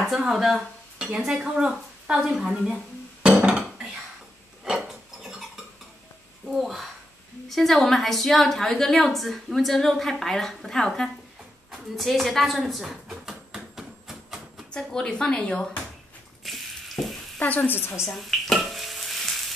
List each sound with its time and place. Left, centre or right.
0.1 s speech: centre
3.4 s dishes: centre
4.8 s a sound: centre
6.5 s a woman's voice: centre
12.8 s a sound: centre
14.7 s speech: centre
16.4 s a sound: centre
17.4 s a woman's voice: left
18.0 s stir: centre